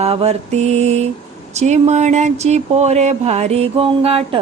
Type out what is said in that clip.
वरती चिमण्यांची पोरे भारी गोंगाट.